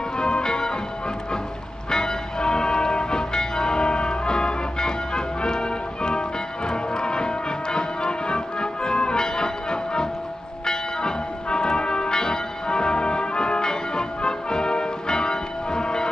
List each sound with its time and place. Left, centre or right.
0.2 s music: left
1.9 s music: left
10.6 s bell: left